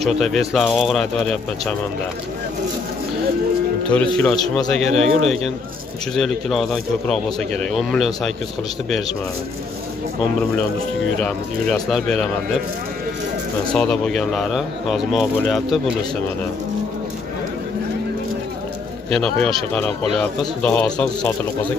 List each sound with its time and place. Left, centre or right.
0.0 s speech: centre
4.2 s speech: centre
11.1 s speech: centre
13.7 s speech: centre
19.0 s speech: centre